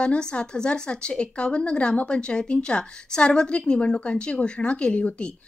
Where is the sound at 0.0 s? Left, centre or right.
Centre.